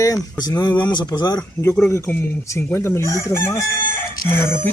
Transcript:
Pues si no nos vamos a pasar, yo creo que como 50 mililitros más. Como les repito.